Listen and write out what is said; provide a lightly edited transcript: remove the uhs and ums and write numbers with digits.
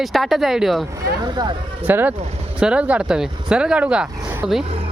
स्टार्टच आहे व्हिडिओ. सरळ सरळ काढतो मी. सरळ काढू का मी?